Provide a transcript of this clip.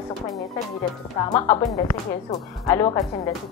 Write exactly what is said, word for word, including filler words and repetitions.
Su kunne saboda su samu abin da suke so a lokacin da suke.